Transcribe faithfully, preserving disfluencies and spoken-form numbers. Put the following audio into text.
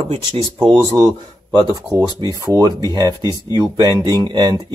Garbage disposal, but of course before we have this U-bending and